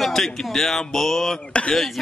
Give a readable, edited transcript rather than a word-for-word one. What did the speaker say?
Take it down, boy. Yeah, you.